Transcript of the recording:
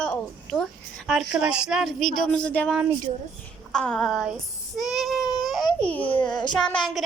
Oldu. Arkadaşlar, videomuza devam ediyoruz. I see you. Şu an ben.